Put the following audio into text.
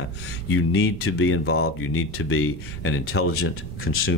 You need to be involved. You need to be an intelligent consumer.